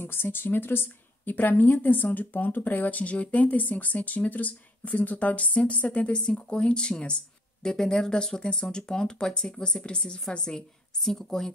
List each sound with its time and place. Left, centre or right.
0.0 s a woman's voice: left; by 11.5 s centre